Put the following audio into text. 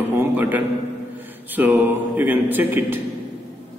Home button, so you can check it.